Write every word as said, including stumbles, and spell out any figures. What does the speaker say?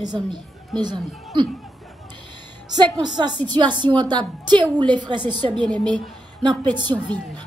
Mes amis, mes amis. Hum. C'est comme ça situation a déroulé, frères et sœurs bien-aimés, dans Pétionville.